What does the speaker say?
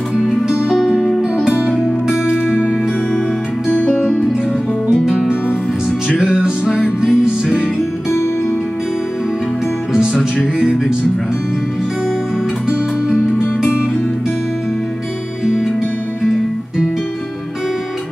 Is it just like they say? Was it such a big surprise?